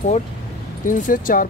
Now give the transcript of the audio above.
Port 3 से 4।